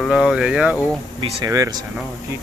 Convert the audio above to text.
Lado de allá o viceversa, ¿no? Aquí.